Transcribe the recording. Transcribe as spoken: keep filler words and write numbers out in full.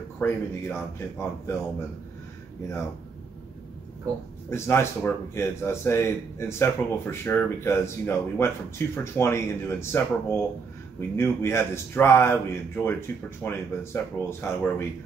Craving to get on on film, and you know, Cool. It's nice to work with kids. I say Inseparable for sure because, you know, we went from two for twenty into Inseparable. We knew we had this drive. We enjoyed two for twenty, but Inseparable is kind of where we